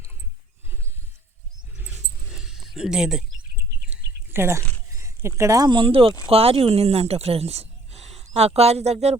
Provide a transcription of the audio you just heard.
లేదు, ఇక్కడ ముందు ఒక క్వారీ ఉన్నిందంట ఫ్రెండ్స్. ఆ క్వారీ దగ్గర.